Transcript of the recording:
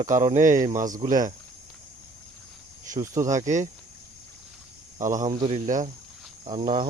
কারণে এই মাছগুলা সুস্থ থাকে, আলহামদুলিল্লাহ। আর না।